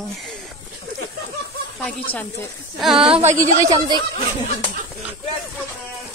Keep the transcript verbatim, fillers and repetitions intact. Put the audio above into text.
Pagi cantik. Ah, pagi juga cantik.